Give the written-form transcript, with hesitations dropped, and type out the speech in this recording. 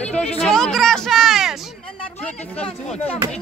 Что угрожаешь?